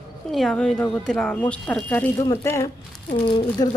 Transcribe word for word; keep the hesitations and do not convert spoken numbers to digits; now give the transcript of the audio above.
ಯಾವ್ಯಾವ ಇದಾವೆ ಗೊತ್ತಿಲ್ಲ. ಆಲ್ಮೋಸ್ಟ್ ತರಕಾರಿದು ಮತ್ತು ಇದ್ರದ್ದು.